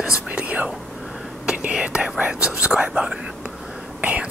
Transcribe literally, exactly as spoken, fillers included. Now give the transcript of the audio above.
This video, can you hit that red subscribe button and